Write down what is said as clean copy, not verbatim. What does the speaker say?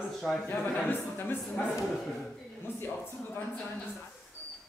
Alles scheiße. Ja, aber da muss die auch zugewandt sein.